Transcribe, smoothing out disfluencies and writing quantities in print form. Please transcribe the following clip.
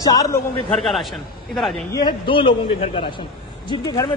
4 लोगों के घर का राशन, इधर आ जाएं। ये है 2 लोगों के घर का राशन, जिनके घर में।